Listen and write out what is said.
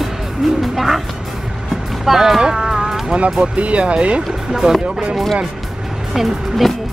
Mira. Vaya, ve. Unas botillas ahí. No, son de hombre y de mujer. De mujer.